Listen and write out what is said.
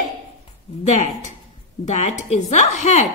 That. That is a hat.